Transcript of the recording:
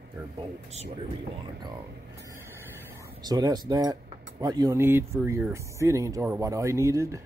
Or bolts, whatever you want to call it. So that's that. What you'll need for your fittings, or what I needed.